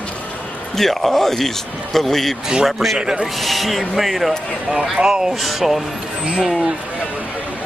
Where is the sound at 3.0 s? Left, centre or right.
Right.